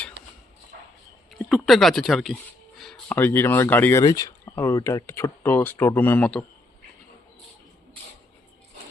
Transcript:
টুকটাক গাছ আছে আর কি। আর এই যে আমাদের গাড়ি গ্যারেজ, আর ওইটা একটা ছোট্ট স্টোর রুমের মতো।